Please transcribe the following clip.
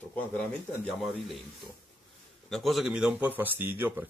Qua veramente andiamo a rilento. Una cosa che mi dà un po' fastidio perché